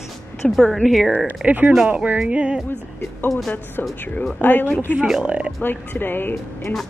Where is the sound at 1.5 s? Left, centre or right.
Right.